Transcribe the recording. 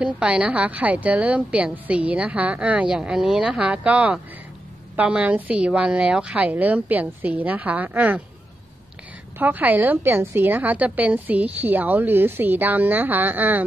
ขึ้นไปนะคะ ไข่จะเริ่มเปลี่ยนสีนะคะอย่างอันนี้นะคะก็ ประมาณ4วันแล้วไข่เริ่มเปลี่ยนสีนะคะ พอไข่เริ่มเปลี่ยนสีนะคะ จะเป็นสีเขียวหรือสีดำนะคะ